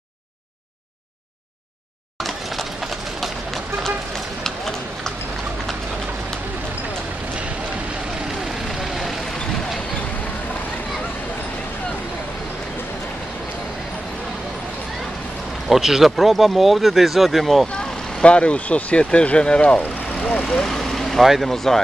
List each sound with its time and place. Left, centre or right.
4.4 s run: centre
15.7 s speech: centre
17.7 s speech: left
20.2 s speech: left
20.5 s vehicle: centre
21.2 s speech: centre